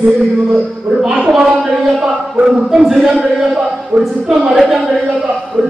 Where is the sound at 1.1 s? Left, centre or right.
Centre.